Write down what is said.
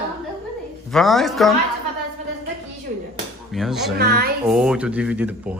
Vai, fica. Vai, você vai fazer isso daqui, Júlia. Minha gente. Mais. 8 dividido por